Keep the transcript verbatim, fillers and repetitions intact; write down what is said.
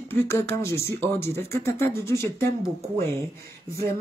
Plus que quand je suis hors direct, que Tata Doudou, je t'aime beaucoup, hein. Vraiment.